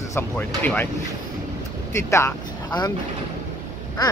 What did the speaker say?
At some point. Anyway, did that.